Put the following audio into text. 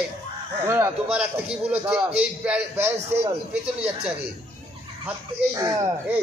তোমার একটা কি ভুল হচ্ছে, এই ব্যালেন্সটা পেছনে যাচ্ছে আগে হাত, এই।